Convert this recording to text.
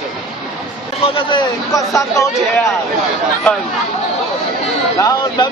说这是灌三勾结啊，然后。